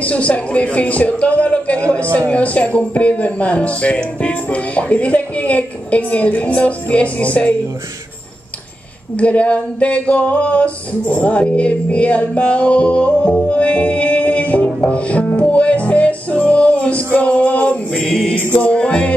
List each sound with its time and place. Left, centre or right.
0.0 s speech: left
9.1 s speech: left
14.9 s music: left
18.0 s mantra: centre
18.5 s music: left
18.8 s speech: left